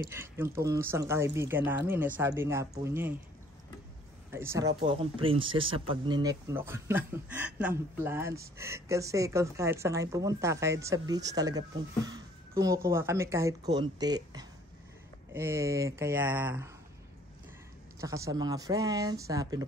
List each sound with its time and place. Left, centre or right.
0.1 s speech: centre
4.3 s speech: centre
18.0 s speech: centre